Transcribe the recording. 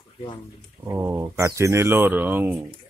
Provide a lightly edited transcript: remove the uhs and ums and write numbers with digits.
Oh, kajine lur.